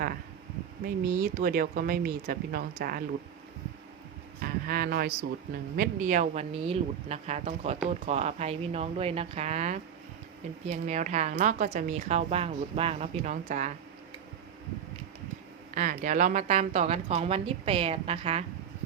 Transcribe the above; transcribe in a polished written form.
ไม่มีตัวเดียวก็ไม่มีจ้ะพี่น้องจ๋าหลุด ฮานอยสูตรหนึ่งเม็ดเดียววันนี้หลุดนะคะ ต้องขอโทษขออภัยพี่น้องด้วยนะคะ เป็นเพียงแนวทางเนาะก็จะมีเข้าบ้างหลุดบ้างเนาะพี่น้องจ๋า เดี๋ยวเรามาตามต่อกันของวันที่ 8 นะคะ